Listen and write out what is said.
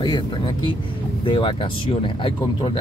Están aquí de vacaciones. Hay control de